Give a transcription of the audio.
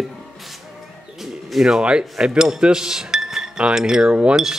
You know, I built this on here one